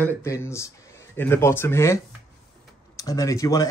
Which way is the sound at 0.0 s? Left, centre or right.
Centre.